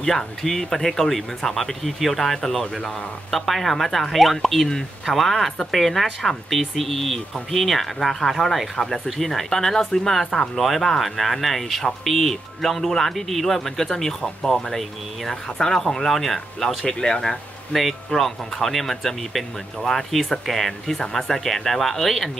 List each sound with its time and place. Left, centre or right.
0.0 s speech: centre
3.3 s speech: centre
16.8 s speech: centre
17.7 s speech: centre